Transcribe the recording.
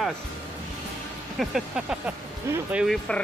Kayak wiper.